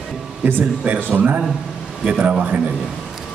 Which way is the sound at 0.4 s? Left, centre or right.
Right.